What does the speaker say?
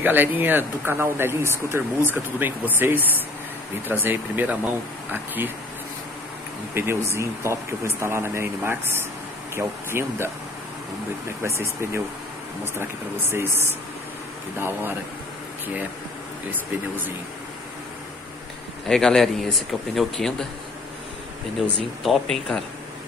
Galerinha do canal Nelinho Scooter Música, tudo bem com vocês? Vim trazer em primeira mão aqui um pneuzinho top que eu vou instalar na minha NMAX, que é o Kenda. Vamos ver como é que vai ser esse pneu. Vou mostrar aqui pra vocês que da hora que é esse pneuzinho. Aí, galerinha, esse aqui é o pneu Kenda. Pneuzinho top, hein, cara?